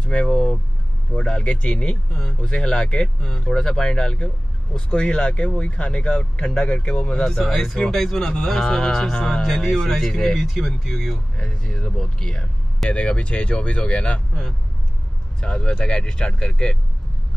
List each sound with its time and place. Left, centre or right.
0.0 s speech: left
2.1 s speech: centre
7.3 s speech: centre
11.3 s speech: centre
15.4 s speech: left